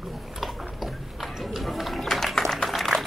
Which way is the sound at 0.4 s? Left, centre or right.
Centre.